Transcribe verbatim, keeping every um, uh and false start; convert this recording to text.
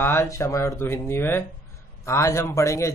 शमा उर्दू हिंदी में आज हम पढ़ेंगे।